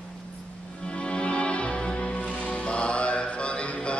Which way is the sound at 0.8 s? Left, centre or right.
Left.